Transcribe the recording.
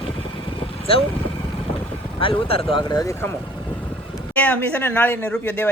જવું? હાલ ઉતાર દો આગળ, હજી ખમો. એ અમે છે ને નાળીને રૂપિયો દેવા.